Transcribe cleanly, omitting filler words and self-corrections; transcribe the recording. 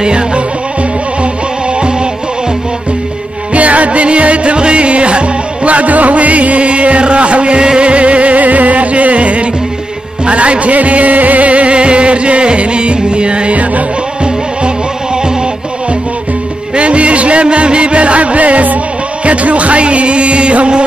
قاع الدنيا تبغيها وعدوه وين راح ويا رجالي العيب تالي رجالي. ما نديرش لما في بالعباس كتلو خيهم.